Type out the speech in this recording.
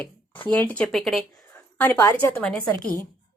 ఏంటి చెప్పు ఇక్కడే అని పారిజాతం అనేసరికి.